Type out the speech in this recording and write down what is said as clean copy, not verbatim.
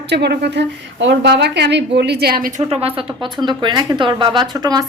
সবচেয়ে বড় কথা, ওর বাবাকে আমি বলি যে আমি ছোট মাছ অত পছন্দ করি না, কিন্তু ওর বাবা ছোট মাছ।